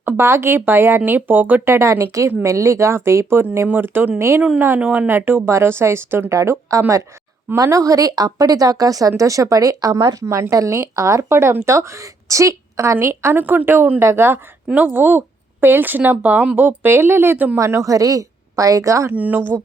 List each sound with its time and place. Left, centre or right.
0.2 s speech: right
1.7 s a woman's voice: right
3.7 s speech: right
4.8 s speech: right
5.0 s a woman's voice: right
6.3 s a woman's voice: right
13.0 s a woman's voice: right
13.3 s a woman's voice: right
14.8 s speech: right
17.6 s a woman's voice: right
19.1 s speech: right